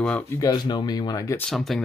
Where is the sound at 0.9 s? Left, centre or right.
Left.